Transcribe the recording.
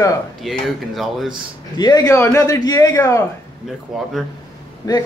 Diego Gonzalez. Diego, another Diego. Nick Wapner. Nick.